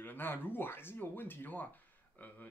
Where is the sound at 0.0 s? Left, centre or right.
Left.